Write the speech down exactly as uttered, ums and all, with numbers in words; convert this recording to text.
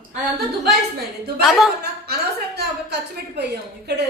అదంతా Dubai smell. Dubai అనవసరంగా ఖర్చు పెట్టిపోయాము ఇక్కడ.